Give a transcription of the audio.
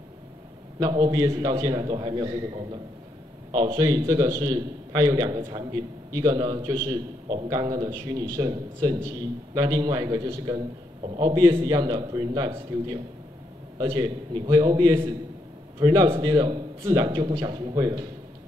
那 OBS 到现在都还没有这个功能。哦，所以这个是它有两个产品，一个呢就是我们刚刚的虚拟摄影机，那另外一个就是跟我们 OBS 一样的 PrintLab Studio，而且你会 OBS，PrintLab Studio 自然就不小心会了。